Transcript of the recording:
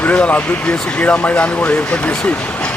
వివిధ అభివృద్ధి చేసి క్రీడా మైదాన్ని కూడా ఏర్పాటు చేసి.